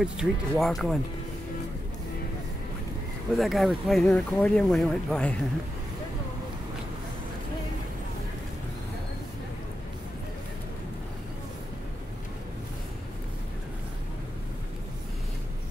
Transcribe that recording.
Street to walk on. Well, that guy was playing an accordion when he went by.